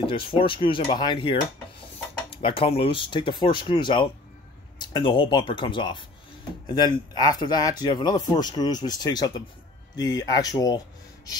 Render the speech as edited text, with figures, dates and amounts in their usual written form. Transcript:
There's four screws in behind here that come loose. Take the four screws out, and the whole bumper comes off. And then after that, you have another four screws, which takes out the actual